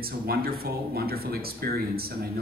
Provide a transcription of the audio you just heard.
It's a wonderful, wonderful experience, and I know.